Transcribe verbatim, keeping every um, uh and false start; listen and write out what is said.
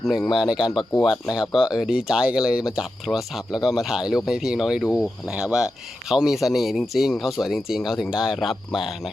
หนึ่งมาในการประกวดนะครับ ก็เออดีใจก็เลยมาจับโทรศัพท์แล้วก็มาถ่ายรูปให้พี่น้องได้ดูนะครับ ว่าเขามีเสน่ห์จริง ๆเขาสวยจริง ๆเขาถึงได้รับมานะ